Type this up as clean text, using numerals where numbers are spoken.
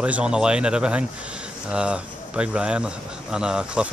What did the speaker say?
On the line and everything. Big Ryan and Cliffy.